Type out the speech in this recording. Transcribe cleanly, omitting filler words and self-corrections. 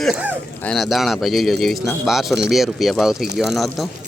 એના દાણા ભાઈ જોઈ લો જેવીસના 1202 રૂપિયા ભાવ થઈ ગયો આનો આજનો.